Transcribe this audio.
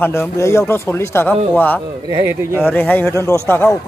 फानदों बेयावथ' 40 थाखा फवा, रेहाय होदों 10 थाखा।